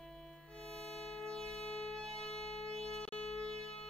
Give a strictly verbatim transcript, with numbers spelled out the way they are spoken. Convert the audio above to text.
(no speech)